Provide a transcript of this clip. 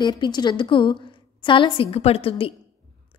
నేర్పించినందుకు చాలా సిగ్గుపడుతుంది.